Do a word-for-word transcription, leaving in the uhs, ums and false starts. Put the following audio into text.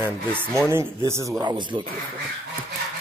And this morning, this is what I was looking for.